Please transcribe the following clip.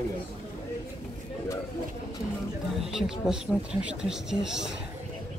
Сейчас посмотрим, что здесь.